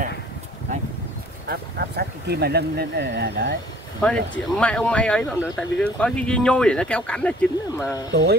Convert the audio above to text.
Áp sát cái kim mà nâng lên đấy. Thôi mai ông may ấy còn được, tại vì có cái nhôi để nó kéo cắn là chính mà. Tối.